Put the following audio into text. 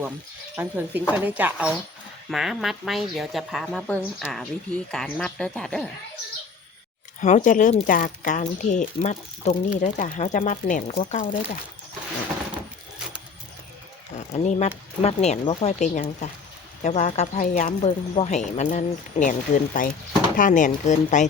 วม บ้านสวนฟินก็เลยจะเอามามัดใหม่ เดี๋ยวจะพามาเบิ่งวิธีการมัดเด้อจ้ะเด้อ เฮาจะเริ่มจากการที่มัดตรงนี้เด้อจ้ะ เฮาจะมัดแน่นกว่าเก่าเด้อจ้ะ อันนี้มัดแน่นบ่ค่อยเป็นหยังจ้ะ แต่ว่าก็พยายามเบิ่งบ่ให้มันนั่นแน่นเกินไป ถ้าแน่นเกินไป